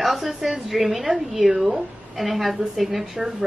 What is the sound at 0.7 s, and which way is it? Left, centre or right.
Speech, centre.